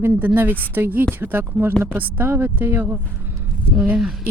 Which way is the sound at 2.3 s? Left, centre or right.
Right.